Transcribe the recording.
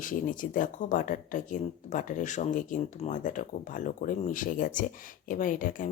মিশিয়ে নিচ্ছি। দেখো বাটারের সঙ্গে কিন্তু ময়দাটা খুব ভালো করে মিশে গেছে। এবার এটাকে আমি